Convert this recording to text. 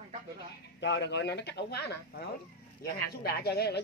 Cắt được hả? Trời được rồi, nó cắt ổ khóa nè. Giờ hàng xuống đà cho nghe.